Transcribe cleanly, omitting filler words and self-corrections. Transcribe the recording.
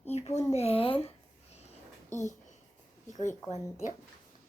이번엔 이거 입고 왔는데요.